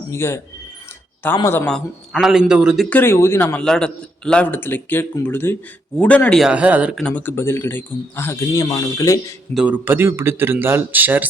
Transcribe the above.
மிக தாமதமாகும். ஆனால் இந்த ஒரு திக்கரை ஓதி நாம் அல்லாவிடத்தில் கேட்கும் பொழுது உடனடியாக அதற்கு நமக்கு பதில் கிடைக்கும். ஆக கண்ணியமானவர்களே, இந்த ஒரு பதிவு பிடித்திருந்தால் ஷேர்.